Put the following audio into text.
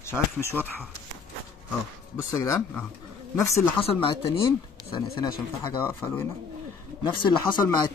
مش عارف مش واضحة اهو. بصوا يا جدعان اهو، نفس اللي حصل مع التانيين. ثانية ثانية عشان في حاجة واقفة له هنا. نفس اللي حصل مع.